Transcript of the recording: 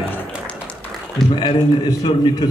यसमा एरेन्ज यस्तो मिठो।